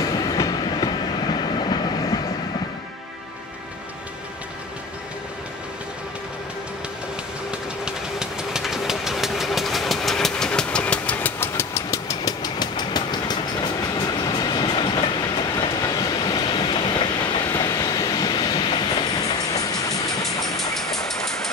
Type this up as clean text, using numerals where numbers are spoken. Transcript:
(no speech)